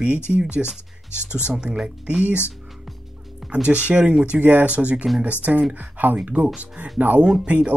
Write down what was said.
Creative, just do something like this. I'm just sharing with you guys so as you can understand how it goes. Now I won't paint.